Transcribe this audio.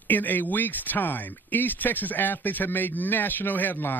In a week's time, East Texas athletes have made national headlines.